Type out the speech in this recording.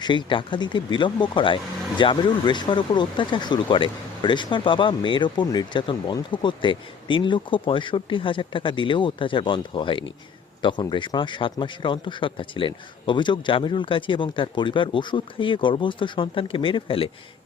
সেই টাকা দিতে বিলম্ব করায় জামিরুল রেশমার ওপর অত্যাচার শুরু করে। রেশমার বাবা মেয়ের ওপর নির্যাতন বন্ধ করতে 3,65,000 টাকা দিলেও অত্যাচার বন্ধ হয়নি। তখন রেশমা 7 মাসের অন্তঃসত্ত্বা ছিলেন। অভিযোগ, জামিরুল গাজী এবং তার পরিবার ওষুধ খাইয়ে গর্ভস্থ সন্তানকে মেরে ফেলে।